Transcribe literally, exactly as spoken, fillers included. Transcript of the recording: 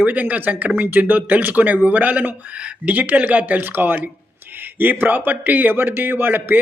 విధంగా సంక్రమించిందో తెలుసుకునే వివరాలను డిజిటల్గా తెలుసుకోవాలి. ఈ ప్రాపర్టీ ఎవరిది, వాళ్ళ పేరు.